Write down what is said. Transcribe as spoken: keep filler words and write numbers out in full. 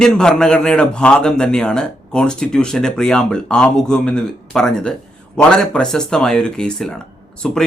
Indian ഭരണഘടനയുടെ ഭാഗം തന്നെയാണ് കോൺസ്റ്റിറ്റ്യൂഷന്റെ പ്രിയാമ്പിൾ, ആമുഖം എന്ന് പറഞ്ഞത്. വളരെ പ്രശസ്തമായ ഒരു കേസിലാണ്. സുപ്രീം.